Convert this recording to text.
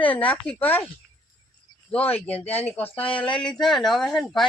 નાખી પાઈ ધોઈ ગયા, ત્યાંની કસાયા લઈ લીધા ને હવે હે ને ભાઈ.